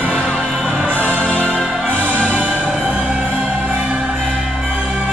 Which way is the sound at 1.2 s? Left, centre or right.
Left.